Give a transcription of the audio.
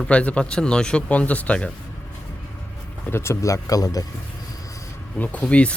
প্রাইসে পাচ্ছেন 950 টাকা। এটা হচ্ছে ব্ল্যাক কালার, দেখেন এগুলো খুবই।